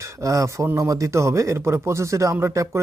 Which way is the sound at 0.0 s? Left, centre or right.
Right.